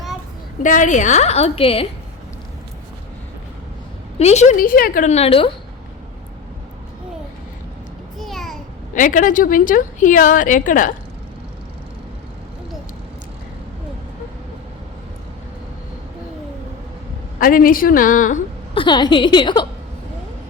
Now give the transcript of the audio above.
డాడీయా? Okay. Nishu, Nishu ఎక్కడున్నాడు? ఎక్కడ చూపించు. హియర్. ఎక్కడ? అది నిషునా? అయ్యో.